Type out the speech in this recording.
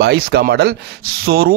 का model, showroom.